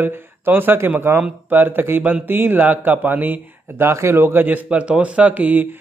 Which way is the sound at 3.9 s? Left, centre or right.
Right.